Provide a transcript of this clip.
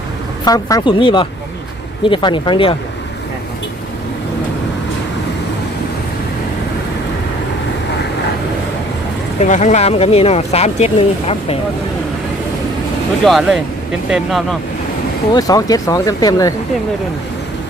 ฟังฝุ่นมีบ่ มีแต่ฟังนี่ฟังเดียว แม่นครับ แต่ว่าข้างล่างมันก็มีเนาะ371 38 สุดยอดเลย เต็มๆเนาะครับเนาะ โอ้ย272เต็มๆเลย เต็มๆเลยด้วยนี่